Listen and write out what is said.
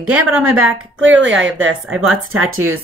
Gambit on my back. Clearly I have this. I have lots of tattoos.